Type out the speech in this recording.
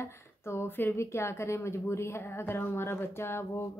तो फिर भी क्या करें, मजबूरी है। अगर हमारा बच्चा वो।